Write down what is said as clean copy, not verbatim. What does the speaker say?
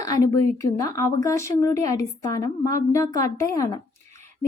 അനുഭവിക്കുന്ന അവകാശങ്ങളുടെ അടിസ്ഥാനം മാഗ്നാ കാർട്ടയാണ്.